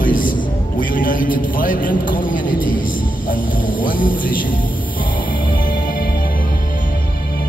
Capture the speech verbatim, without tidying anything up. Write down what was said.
We united vibrant communities under one vision.